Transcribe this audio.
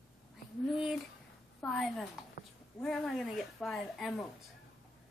I need 5 emeralds. Where am I going to get 5 emeralds?